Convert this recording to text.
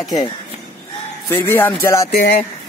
है, फिर भी हम जलाते हैं।